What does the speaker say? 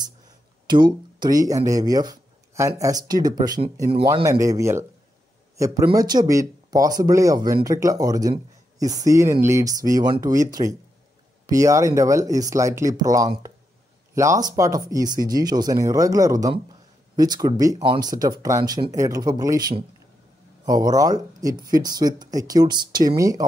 2, 3 and AVF and ST depression in 1 and AVL. A premature beat, possibly of ventricular origin, is seen in leads V1 to V3. PR interval is slightly prolonged. Last part of ECG shows an irregular rhythm which could be onset of transient atrial fibrillation. Overall, it fits with acute STEMI.